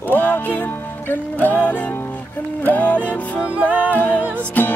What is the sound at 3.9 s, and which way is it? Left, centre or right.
Music, left.